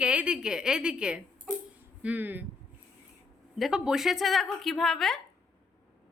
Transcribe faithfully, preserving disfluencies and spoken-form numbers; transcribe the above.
এইদিকে এইদিকে। হুম, দেখো বসেছে, দেখো কিভাবে।